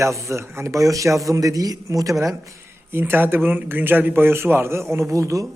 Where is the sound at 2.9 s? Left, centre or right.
Right.